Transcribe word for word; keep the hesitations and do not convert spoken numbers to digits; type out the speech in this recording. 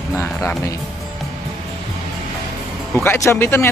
Nah, rame. Buka jam pinten?